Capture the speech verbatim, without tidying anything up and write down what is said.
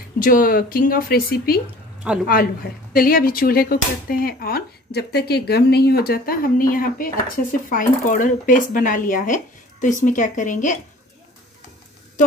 जो king of recipe आलू आलू है। चलिए अभी चूल्हे को करते हैं ऑन। जब तक ये गर्म नहीं हो जाता, हमने यहाँ पे अच्छे से fine powder paste बना लिया है। तो इसमें क्या करेंगे, तो।